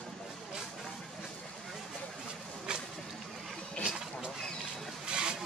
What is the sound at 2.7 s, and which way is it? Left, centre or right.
Vehicle, right.